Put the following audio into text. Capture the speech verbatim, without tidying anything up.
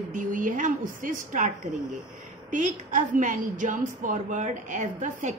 दी हुई है, हम उससे स्टार्ट करेंगे। Take as many jumps forward as the second.